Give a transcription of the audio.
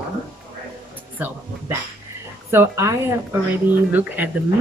So that. So I have already looked at the